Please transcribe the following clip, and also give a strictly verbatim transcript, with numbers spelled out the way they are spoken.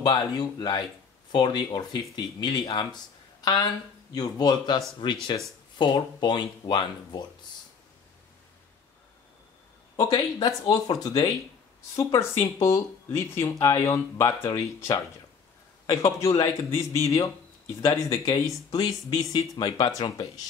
Value like forty or fifty milliamps, and your voltage reaches four point one volts. Okay, that's all for today. Super simple lithium ion battery charger. I hope you liked this video. If that is the case, please visit my Patreon page.